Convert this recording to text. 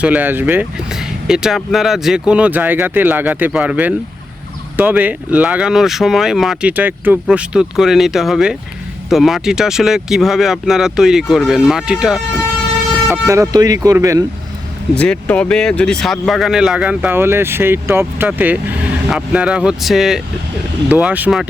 চলে আসবে। এটা আপনারা যে কোনো জায়গাতে লাগাতে পারবেন, তবে লাগানোর সময় মাটিটা একটু প্রস্তুত করে নিতে হবে। তো মাটিটা আসলে কিভাবে আপনারা তৈরি করবেন? মাটিটা আপনারা তৈরি করবেন যে টবে যদি ছাদ বাগানে লাগান তাহলে সেই টবটাতে আপনারা হচ্ছে দোআঁশ মাটি।